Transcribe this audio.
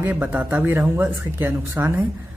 आगे बताता भी रहूँगा इसके क्या नुकसान है।